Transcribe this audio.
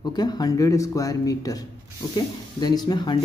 Okay, 100 square metre. Okay, then इसमें 100।